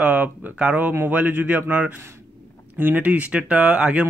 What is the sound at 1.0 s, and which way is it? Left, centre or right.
Speech, right.